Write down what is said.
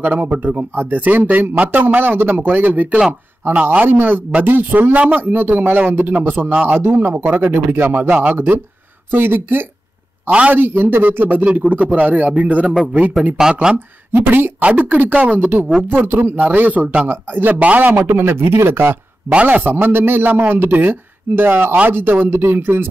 கடமைப்பட்டிருக்கோம். At the same time மற்றவங்க மேலே வந்துட்டு நம்ம குறைகள் வைக்கலாம். ஆனால் ஆரி மேல பதில் சொல்லாமல் இன்னொருத்தவங்க மேலே வந்துட்டு நம்ம சொன்னால் அதுவும் நம்ம குறை கண்டுபிடிக்கிற மாதிரி தான் ஆகுது. ஸோ இதுக்கு ஆரி எந்த விதத்தில் பதிலடி கொடுக்க போறாரு அப்படின்றத நம்ம வெயிட் பண்ணி பார்க்கலாம். இப்படி அடுக்கடுக்கா வந்துட்டு ஒவ்வொருத்தரும் நிறைய சொல்லிட்டாங்க. இதுல பாலா மட்டும் என்ன விதிவிலக்கா? பாலா சம்பந்தமே இல்லாம வந்துட்டு இந்த ஆஜித்தை வந்துட்டு இன்ஃப்ளூயன்ஸ்